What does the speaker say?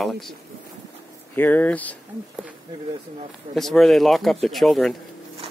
Alex. Here's Maybe that's enough. This is where they lock up the children.